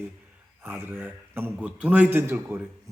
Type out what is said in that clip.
ಆದ್ರೆ ನಮಗೆ ಗೊತ್ತೂ ಐತೆ ಅಂತ ತಿಳ್ಕೊರಿ.